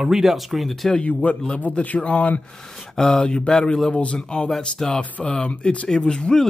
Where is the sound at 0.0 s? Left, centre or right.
Centre.